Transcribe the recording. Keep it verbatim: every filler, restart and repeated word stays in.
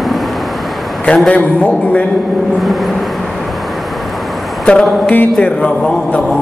कहंदे मुमिन तरक्की ते रवां दवां।